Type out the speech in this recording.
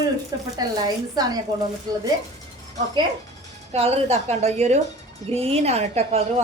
ഇഷ്ടപ്പെട്ട ലൈൻസ് ആണ് ഞാൻ കൊണ്ടുവന്നിട്ടുള്ളത്. ഓക്കെ, കളർ ഇതാക്കണ്ടോ, ഈ ഒരു ഗ്രീൻ ആണ് കേട്ടോ കളർ.